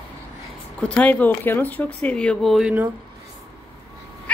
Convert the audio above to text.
Kutay ve Okyanus çok seviyor bu oyunu.